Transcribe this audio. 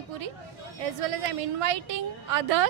Puri, as well as I'm inviting others.